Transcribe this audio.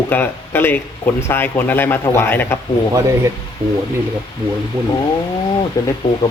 ก็เลยขนทรายขนอะไรมาถวายแหละครับปู่ พอได้เฮ็ดปูนี่แหละครับปูบุญ โอ้จนได้ปูกระ